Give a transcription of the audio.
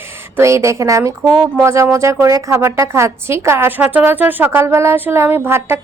তো এই দেখেন আমি খুব মজা মজা করে খাবারটা খাচ্ছি। সচরাচর সকালবেলা আসলে আমি ভাতটা